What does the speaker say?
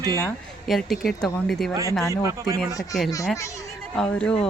ಇಲ್ಲ, ಎರಡು ಟಿಕೆಟ್ ತೊಗೊಂಡಿದ್ದೀವಲ್ಲ, ನಾನು ಹೋಗ್ತೀನಿ ಅಂತ ಕೇಳಿದೆ. ಅವರು.